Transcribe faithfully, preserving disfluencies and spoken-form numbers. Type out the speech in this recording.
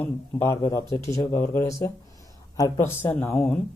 ভার্বের অবজেক্ট হিসেবে ব্যবহার করা হয়েছে। আরেকটা হচ্ছে নাউন।